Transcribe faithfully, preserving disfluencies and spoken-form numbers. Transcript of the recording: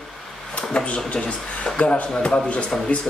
Dobrze, że chociaż jest garaż na dwa duże stanowiska.